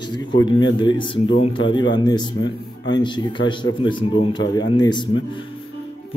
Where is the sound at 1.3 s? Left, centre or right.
Left.